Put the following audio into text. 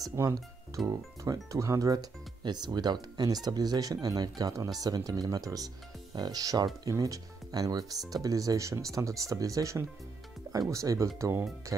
1 to 200, it's without any stabilization, and I've got on a 70mm sharp image, and with stabilization, standard stabilization, I was able to